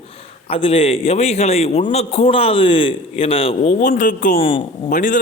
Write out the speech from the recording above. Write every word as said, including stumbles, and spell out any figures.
அதிலே எவைகளை உண்ணக்கூடாது என ஒவ்வொன்றுக்கும் மனிதர்.